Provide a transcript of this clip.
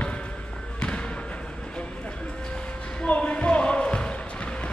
Pobre pájaro.